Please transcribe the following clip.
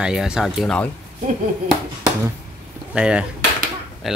Này sao chịu nổi. Đây là.